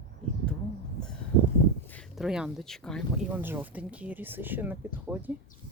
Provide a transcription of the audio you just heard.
І тут. Троянду чекаємо. І он жовтенькі іріси ще на підході.